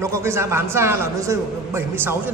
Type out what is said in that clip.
Nó có cái giá bán ra là nó rơi vào 76 cho.